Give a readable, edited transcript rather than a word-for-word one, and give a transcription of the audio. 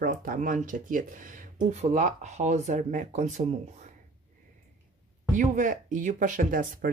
Pra tamam që t'jetë uthulla hazër me konsumu. Juve ju përshëndes për.